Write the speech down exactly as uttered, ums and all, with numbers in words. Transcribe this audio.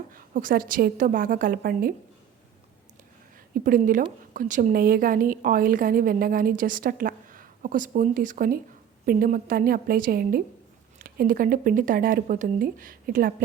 ఒకసారి చేత్తో బాగా కలపండి. ఇప్పుడు ఇందులో కొంచెం నెయ్యి కానీ ఆయిల్ కానీ వెన్న కానీ జస్ట్ అట్లా ఒక స్పూన్ తీసుకొని పిండి మొత్తాన్ని అప్లై చేయండి. ఎందుకంటే పిండి తడారిపోతుంది. ఇట్లా అప్లై.